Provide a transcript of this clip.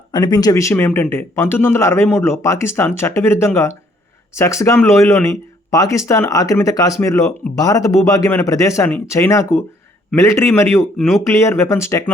అనిపించే విషయం ఏమిటంటే 1963లో పాకిస్తాన్ చట్టవిరుద్ధంగా షక్స్గామ్ లోయలోని పాకిస్తాన్ ఆక్రమిత కాశ్మీర్లో భారత భూభాగ్యమైన ప్రదేశాన్ని చైనాకు మిలిటరీ మరియు న్యూక్లియర్ వెపన్స్.